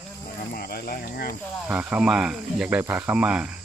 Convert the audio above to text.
ผ้าขาวม้าลายๆ งาม ผ้าขาวม้า อยากได้ผ้าขาวม้า